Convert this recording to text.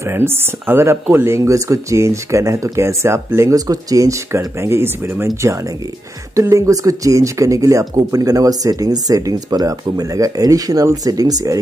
Friends, अगर आपको language को चेंज करना है तो कैसे आप लैंग्वेज को चेंज कर पाएंगे इस वीडियो में जानेंगे। तो लैंग्वेज को चेंज करने के लिए आपको ओपन करना होगा सेटिंग्स। सेटिंग्स पर आपको मिलेगा एडिशनल सेटिंग्स।